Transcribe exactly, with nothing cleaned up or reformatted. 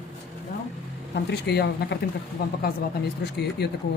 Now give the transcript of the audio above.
Да. Там трішки я на картинках вам показувала, там є трошки і такого.